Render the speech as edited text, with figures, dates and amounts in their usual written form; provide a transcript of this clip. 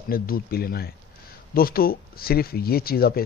आपने दूध पी लेना है। दोस्तों सिर्फ ये चीज़ आप।